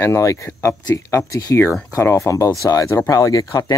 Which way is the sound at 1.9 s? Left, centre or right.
Left.